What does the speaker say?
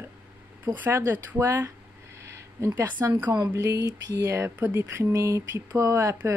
Pour faire de toi une personne comblée, puis pas déprimée, puis pas apeurée.